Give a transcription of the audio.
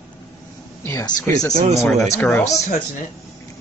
Yeah, squeeze it some more. That's gross. I'm not touching it.